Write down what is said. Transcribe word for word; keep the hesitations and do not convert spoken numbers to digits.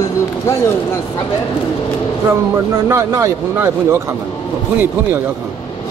不管要那三百。这那哪哪一棚哪一棚要看看，棚里棚里要要看看。